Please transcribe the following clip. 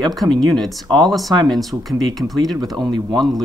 Upcoming units, all assignments can be completed with only one loop.